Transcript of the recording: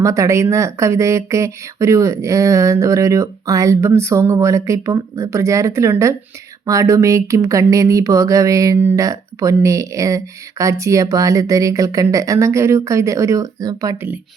അമ്മ തടയുന്ന കവിതയൊക്കെ ഒരു എന്താ പറയുക, ഒരു ആൽബം സോങ് പോലൊക്കെ ഇപ്പം പ്രചാരത്തിലുണ്ട്. മാടുമേക്കും കണ്ണേ നീ പോക വേണ്ട പൊന്നെ, കാച്ചിയ പാല് തരും കൽക്കണ്ട് എന്നൊക്കെ ഒരു കവിത, ഒരു പാട്ടില്ലേ.